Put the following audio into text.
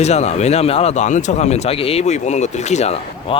되잖아. 왜냐면 알아도 아는 척하면 자기 AV 보는 거 들키잖아. 와.